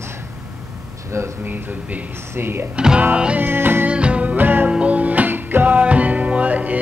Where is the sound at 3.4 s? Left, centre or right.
Right.